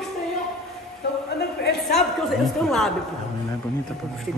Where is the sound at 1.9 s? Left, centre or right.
Centre.